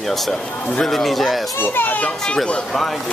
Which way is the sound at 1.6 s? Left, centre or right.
Left.